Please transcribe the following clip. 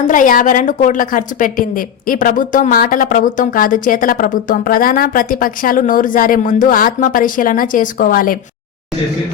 152 కోట్ల ఖర్చు పెట్టింది. ఈ ప్రభుత్వం మాటల ప్రభుత్వం కాదు, చేతల ప్రభుత్వం. ప్రధాన ప్రతిపక్షాలు నోరు జారే ముందు ఆత్మ పరిశీలన చేసుకోవాలి. చేసి.